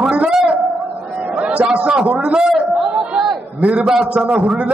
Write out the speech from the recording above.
ହୁଡ଼ିଲେ, ଚାଷ ହୁରୁଡ଼ିଲେ, ନିର୍ବାଚନ ହୁରୁଡ଼ିଲେ।